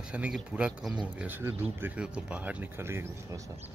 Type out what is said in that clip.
ऐसा नहीं कि पूरा कम हो गया, ऐसे धूप देखे तो बाहर निकल गया एकदम थोड़ा सा।